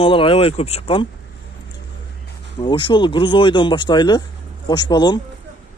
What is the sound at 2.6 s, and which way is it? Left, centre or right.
Speech, centre.